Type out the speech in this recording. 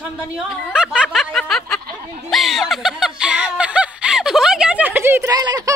हो गया चाची, इतना ही लगा।